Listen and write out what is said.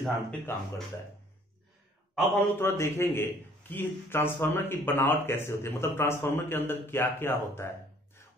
सिद्धांत पे काम करता है। अब हम लोग थोड़ा देखेंगे कि ट्रांसफार्मर की बनावट कैसे होती है, मतलब ट्रांसफार्मर के अंदर क्या क्या होता है।